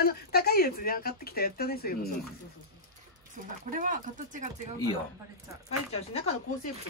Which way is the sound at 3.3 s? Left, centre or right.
Centre.